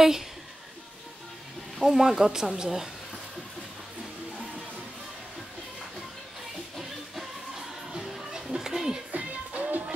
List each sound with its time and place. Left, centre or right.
1.8 s a woman's voice: centre
6.8 s music: centre
8.0 s a sound: centre
9.1 s music: right